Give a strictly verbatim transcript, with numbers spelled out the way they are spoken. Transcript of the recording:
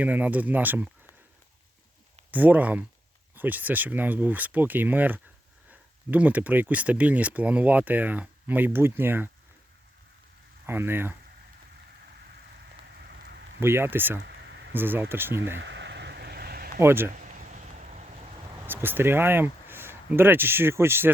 Над нашим ворогом. Хочеться, щоб у нас був спокій, мир, думати про якусь стабільність, планувати майбутнє, а не боятися за завтрашній день. Отже, спостерігаємо. До речі, що хочеться.